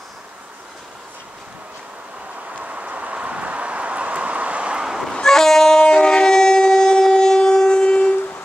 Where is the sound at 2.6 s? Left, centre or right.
Right.